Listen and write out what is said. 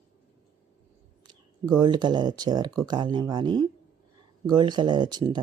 Gold colour వచ్చే వరకు కాలనివ్వాలి. Gold colour వచ్చిన